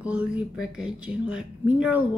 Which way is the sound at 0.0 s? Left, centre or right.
Centre.